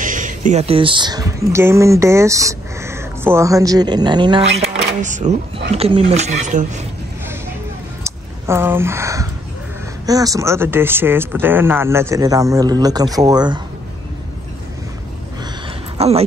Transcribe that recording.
You got this gaming desk for $199. Ooh, look at me messing up stuff. There are some other desk chairs, but they're not nothing that I'm really looking for. I like